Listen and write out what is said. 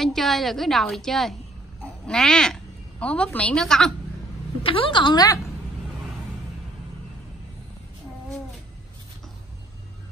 Chơi là cứ đòi chơi. Nè, không có bóp miệng nữa con. Cắn con đó.